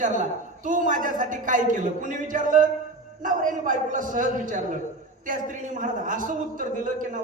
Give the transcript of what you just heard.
विचारला, तू माझ्यासाठी काय केलं? कुणी विचारलं? नवऱ्याने बायकोला सहज विचारलं. त्या स्त्रीने महाराज असं उत्तर दिलं की.